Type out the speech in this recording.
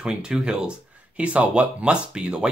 Between two hills, he saw what must be the white.